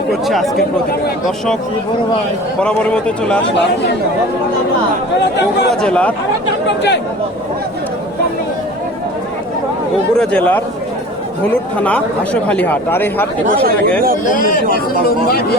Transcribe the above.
করছে আজকের প্রতিবেদন। দর্শক, বরাবরের মতো চলে আসলাম বগুড়া জেলার ধুনট থানা হাঁসখালি হাট। আর এই হাটটি বসে থাকে।